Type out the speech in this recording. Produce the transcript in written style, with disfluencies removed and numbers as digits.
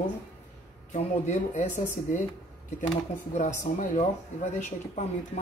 Que é um modelo SSD, que tem uma configuração melhor e vai deixar o equipamento.